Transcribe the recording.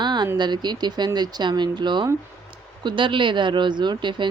అందరికీ టిఫిన్ తెచ్చాము ఇంట్లో. కుదరలేదు ఆ రోజు టిఫిన్.